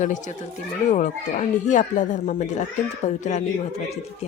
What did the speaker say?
गणेश चतुर्थी म्हणून ओळखतो आणि ही आपल्या धर्मामधील अत्यंत पवित्र आणि महत्त्वाची तिथी.